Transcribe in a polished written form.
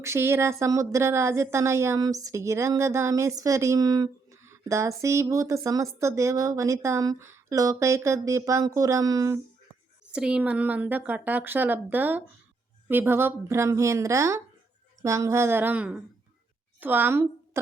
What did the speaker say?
క్షీరసముద్రరాజతనయాం శ్రీరంగధామేశ్వరీం దాసీభూత సమస్తదేవవనితాం లోకైకదీపాంకురం శ్రీమన్మంద కటాక్షలబ్ధ విభవ బ్రహ్మేంద్ర గంగాధరం త్వాం.